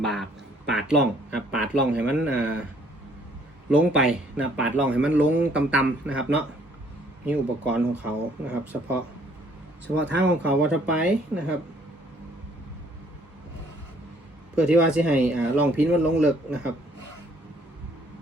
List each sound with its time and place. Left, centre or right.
0.0 s a sound: centre
0.7 s speech: centre
3.7 s speech: centre
10.1 s speech: right
10.4 s speech: centre
14.5 s speech: centre